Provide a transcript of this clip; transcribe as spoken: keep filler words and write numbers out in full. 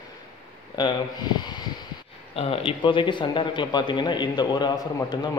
இப்போதைக்கு சன் டைரக்டில் பார்த்தீங்கன்னா இந்த ஒரு ஆஃபர் மட்டும்தான்.